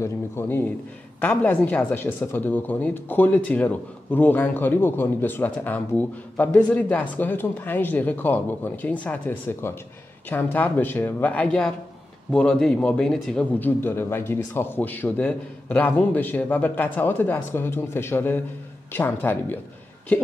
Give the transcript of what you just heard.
می‌کنید، قبل از اینکه ازش استفاده بکنید کل تیغه رو روغنکاری بکنید به صورت انبوه و بذارید دستگاهتون 5 دقیقه کار بکنه که این سطح اصطکاک کمتر بشه و اگر براده‌ای ما بین تیغه وجود داره و گریس ها خشک شده روون بشه و به قطعات دستگاهتون فشار کمتری بیاد. که.